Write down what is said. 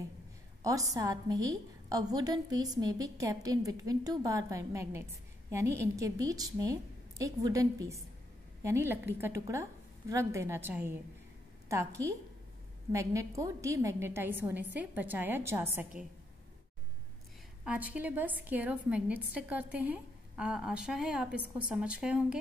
और साथ में ही a wooden piece may be kept in between two bar magnets, यानी इनके बीच में एक वुडन पीस यानी लकड़ी का टुकड़ा रख देना चाहिए ताकि मैग्नेट को डीमैग्नेटाइज होने से बचाया जा सके। आज के लिए बस care of magnets तक करते हैं। आशा है आप इसको समझ गए होंगे।